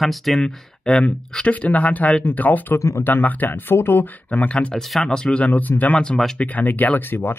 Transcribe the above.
Kannst den Stift in der Hand halten, draufdrücken und dann macht er ein Foto. Dann man kann es als Fernauslöser nutzen, wenn man zum Beispiel keine Galaxy Watch